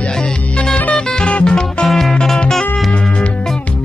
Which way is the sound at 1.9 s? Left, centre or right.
Centre.